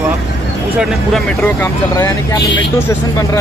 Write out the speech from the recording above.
आप उस साइड में पूरा मेट्रो का काम चल रहा है, यानी कि यहाँ पे मेट्रो स्टेशन बन रहा है।